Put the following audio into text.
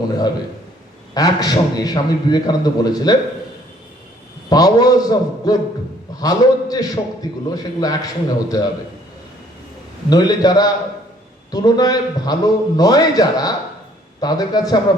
মনে হবে একসঙ্গে। স্বামী বিবেকানন্দ বলেছিলেন, powers of good, ভালো যে শক্তিগুলো সেগুলো একসঙ্গে হতে হবে, নইলে যারা তুলনায় ভালো নয় যারা, তাদের কাছে আমরা।